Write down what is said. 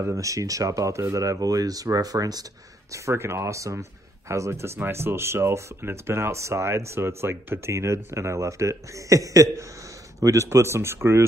The machine shop out there that I've always referenced. It's freaking awesome. Has like this nice little shelf, and it's been outside, so it's like patinaed, and I left it. We just put some screws.